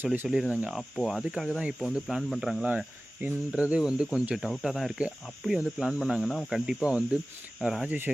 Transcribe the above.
சொல்லியிருந்தாங்க. அப்போது அதுக்காக தான் இப்போ வந்து பிளான் பண்ணுறாங்களா என்றது வந்து கொஞ்சம் டவுட்டாக தான் இருக்குது. அப்படி வந்து பிளான் பண்ணாங்கன்னா கண்டிப்பாக வந்து ராஜேஸ்வரி.